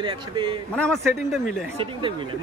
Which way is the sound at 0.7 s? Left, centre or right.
Centre.